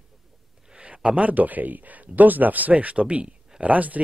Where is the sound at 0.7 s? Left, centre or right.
Right.